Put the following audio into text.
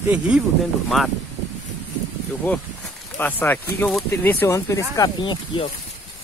Terrível dentro do mato. Eu vou passar aqui que eu vou ver se eu ando por esse capim aqui, ó.